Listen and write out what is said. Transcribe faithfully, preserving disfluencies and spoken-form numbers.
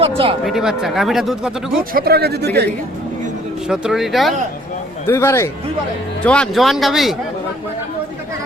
বাচ্চা। বেটি বাচ্চা। গাভীটা দুধ কতটুকু? দুধ সতেরো কেজি দুইটাই। সতেরো লিটার দুইবারে। দুইবারে। জোয়ান জোয়ান গাভী।